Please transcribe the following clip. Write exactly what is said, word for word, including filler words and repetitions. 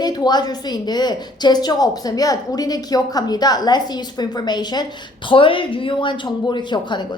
도와줄 수 있는 제스처가 없으면 우리는 기억합니다. Less useful information. 덜 유용한 정보를 기억하는 거죠.